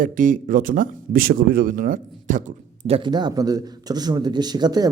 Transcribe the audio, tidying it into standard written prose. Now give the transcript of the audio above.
একটি রচনা বিশ্বকবি রবীন্দ্রনাথ ঠাকুর, যা কিনা আপনাদের ছোটো সময়দেরকে শেখাতে।